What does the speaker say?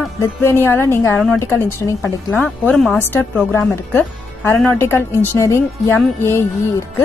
லித்வேனியால நீங்க aeronautical engineering படிக்கலாம். ஒரு மாஸ்டர் ப்ரோக்ராம் இருக்கு, aeronautical engineering MAE இருக்கு.